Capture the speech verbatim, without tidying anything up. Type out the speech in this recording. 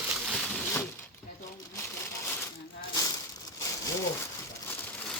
ใส่ตรง โอ้